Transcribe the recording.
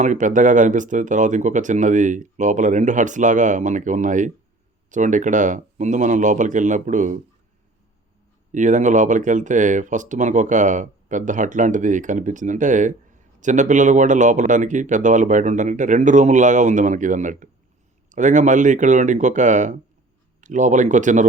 మనకి పెద్దగా కనిపిస్తుంది. తర్వాత ఇంకొక చిన్నది లోపల రెండు హట్స్ లాగా మనకి ఉన్నాయి. చూడండి, ఇక్కడ ముందు మనం లోపలికి వెళ్ళినప్పుడు ఈ విధంగా లోపలికి వెళ్తే ఫస్ట్ మనకు ఒక పెద్ద హట్ లాంటిది కనిపించింది. అంటే చిన్నపిల్లలు కూడా లోపలడానికి, పెద్దవాళ్ళు బయట ఉండడానికి, అంటే రెండు రూముల లాగా ఉంది మనకి ఇది అన్నట్టు. అదేవిధంగా మళ్ళీ ఇక్కడ చూడండి, ఇంకొక లోపల ఇంకో చిన్న.